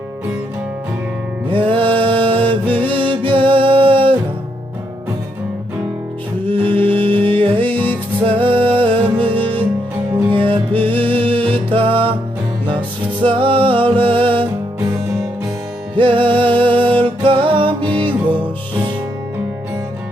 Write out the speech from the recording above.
Nie wybiera, czy jej chcemy, nie pyta nas wcale. Wielka miłość.